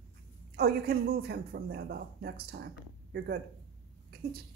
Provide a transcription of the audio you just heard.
Oh, you can move him from there, though, next time. You're good.